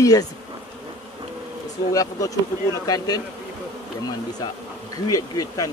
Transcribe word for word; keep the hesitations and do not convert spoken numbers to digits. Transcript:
Yes. So we have to go through for no content. Yeah man, this a great, great content.